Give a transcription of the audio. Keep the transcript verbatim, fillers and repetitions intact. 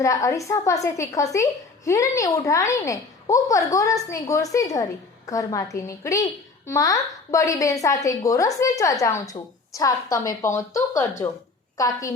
અરીસા પાસેથી ખસી હીરની ઉઢાણીને ઉપર ગોરસની ગોરસી ધરી ઘરમાંથી નીકળી. માં, બડીબેન સાથે ગોરસ વેચવા જાઉં છું, છાક તમે પહોંચતું કરજો. કાકી.